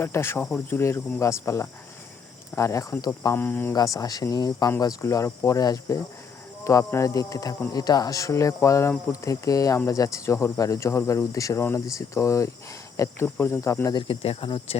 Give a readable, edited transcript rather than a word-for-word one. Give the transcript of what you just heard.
একটা শহর জুড়ে এরকম গাছপালা। আর এখন তো পাম গাছ আসেনি, পাম গাছগুলো আরও পরে আসবে। তো আপনারা দেখতে থাকুন। এটা আসলে কুয়ালালামপুর থেকে আমরা যাচ্ছি জোহর বারুর উদ্দেশ্যে রওনা দিচ্ছি। তো এতদূর পর্যন্ত আপনাদেরকে দেখানোর চেষ্টা।